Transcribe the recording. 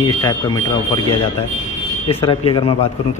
इस टाइप का metre offer किया जाता है। इस तरह की अगर मैं बात करूँ तो।